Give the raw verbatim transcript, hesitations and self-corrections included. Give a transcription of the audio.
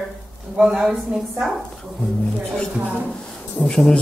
Well, now it's mixed up. Эти штуки. В общем, друзья.